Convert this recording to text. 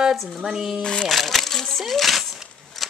And the money and the pieces.